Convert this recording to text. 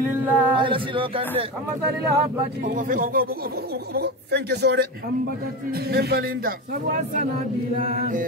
Ala silo kande. Kamasalil habbati. O fenke sode. Ambatati. Men falinta. Sab'a sanabila.